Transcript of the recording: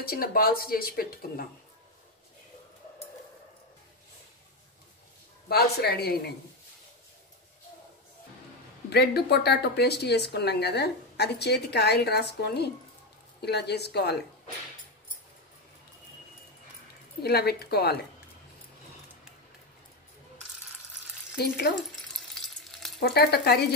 చిన్న బాల్స్ చేసి పెట్టుకుందాం. బాల్స్ రెడీ అయినాయి. Bread potato paste చేసుకున్నాం కదా, అది చేతికి ఆయిల్ రాసుకొని ఇలా చేసుకోవాలి, ఇలా పెట్టుకోవాలి. దీంట్లో పొటాటో కర్రీ.